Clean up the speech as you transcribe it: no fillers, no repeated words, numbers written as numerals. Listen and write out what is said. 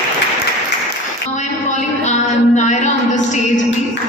Now I am calling Naira on the stage, please.